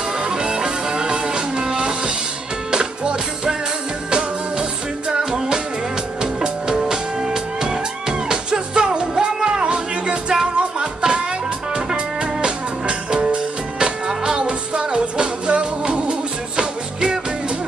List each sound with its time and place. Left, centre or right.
0.2 s music: right